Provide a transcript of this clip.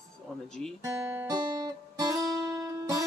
On the G.